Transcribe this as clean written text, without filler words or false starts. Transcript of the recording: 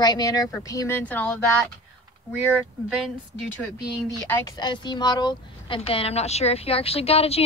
Right manner for payments and all of that. Rear vents due to it being the XSE model. And then I'm not sure if you actually got a chance.